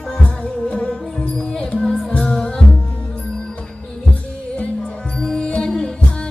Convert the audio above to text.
เลขพศ ปีเดือนจะเคลื่อนพัน